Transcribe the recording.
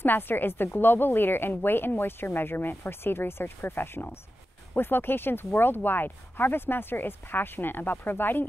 Harvestmaster is the global leader in weight and moisture measurement for seed research professionals. With locations worldwide, Harvestmaster is passionate about providing